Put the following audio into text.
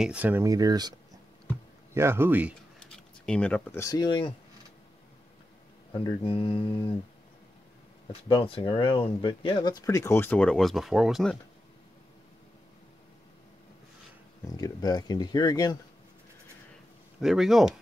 Centimeters. Yahooey. Let's aim it up at the ceiling. 100 and... That's bouncing around, but yeah, that's pretty close to what it was before, wasn't it? And get it back into here again. There we go.